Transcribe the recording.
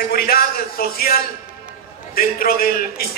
Seguridad Social dentro del